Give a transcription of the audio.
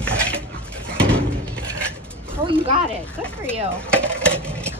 Oh, you got it. Good for you.